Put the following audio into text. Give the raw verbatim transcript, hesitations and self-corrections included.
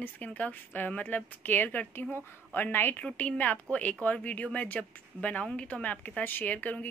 Skin का मतलब care करती हूँ। और नाइट रूटीन में आपको एक और वीडियो मैं जब बनाऊँगी तो मैं आपके साथ शेयर करूँगी।